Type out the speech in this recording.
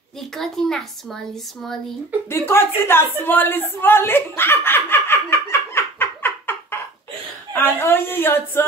The curtain are smally, smally. The curtain are smally, smally. And only your turn.